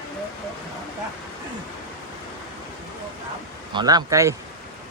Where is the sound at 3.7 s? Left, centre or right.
Centre.